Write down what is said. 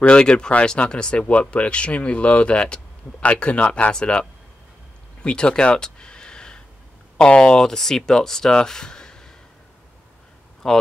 Really good price, not going to say what, but extremely low that I could not pass it up. We took out all the seatbelt stuff, all